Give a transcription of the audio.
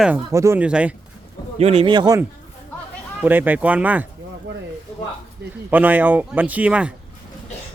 อพ่อทุนอยู่ไส อยู่นี่มีคน ผู้ใดไปก่อนมา ป้าหน่อยเอาบัญชีมา